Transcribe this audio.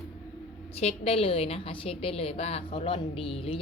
เช็คได้เลยนะคะ เช็คได้เลยว่าเขาร่อนดีหรือ